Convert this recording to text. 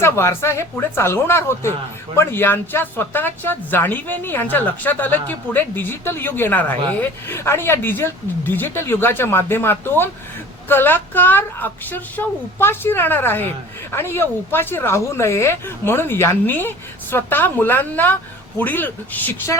वारसा हे पुढे चालवणार होते, पण यांच्या स्वतःच्या जाणीवेने यांच्या लक्षात आलं की पुढे डिजिटल युग येणार आहे आणि या डिजिटल युगाच्या माध्यमातून कलाकार अक्षरशः उपाशी राहणार आहे आणि या उपाशी राहू नये म्हणून यांनी स्वतः मुलांना पुढील शिक्षण.